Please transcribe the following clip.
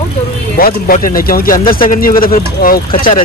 बहुत इंपॉर्टेंट है, क्योंकि अंदर से अगर नहीं होगा तो फिर कच्चा रह।